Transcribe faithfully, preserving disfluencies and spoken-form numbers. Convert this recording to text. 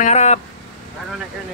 Ngarep.